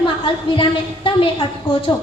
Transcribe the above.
અલ્પવિરામે તમે અટકો છો.